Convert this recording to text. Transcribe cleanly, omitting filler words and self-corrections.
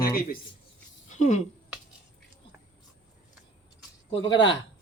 কই বকাটা?